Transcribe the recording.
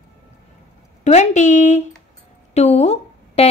20. 2, 10.